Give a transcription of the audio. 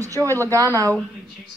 Joey Logano.